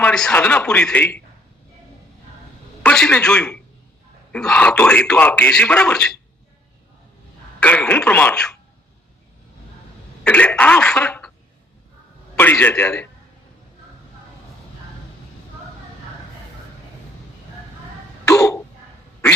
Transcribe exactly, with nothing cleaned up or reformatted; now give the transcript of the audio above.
મારી સાધના પૂરી થઈ પછી મેં જોયું, હા તો એ તો આ કે છે બરાબર છે, કારણ કે હું પ્રમાણ છું. એટલે આ ફરક પડી જાય ત્યારે તો.